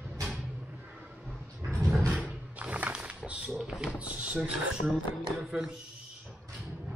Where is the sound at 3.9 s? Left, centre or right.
Right.